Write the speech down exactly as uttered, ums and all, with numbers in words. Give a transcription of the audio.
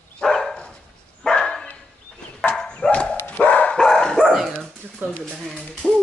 There you go. Just close it behind you.